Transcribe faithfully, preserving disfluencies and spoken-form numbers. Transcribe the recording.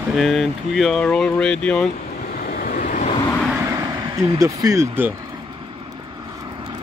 And we are already on in the field.